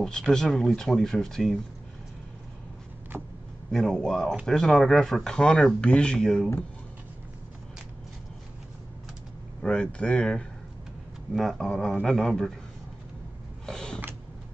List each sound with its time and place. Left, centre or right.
0.0 s speech: centre
3.7 s a man's voice: centre
9.6 s a man's voice: centre
11.3 s a man's voice: centre
13.7 s a sound: centre